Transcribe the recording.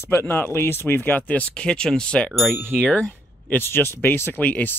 But not least, we've got this kitchen set right here. It's just basically a